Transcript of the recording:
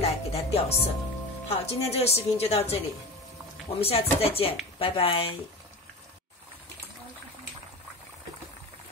来给它掉色。好，今天这个视频就到这里，我们下次再见，拜拜。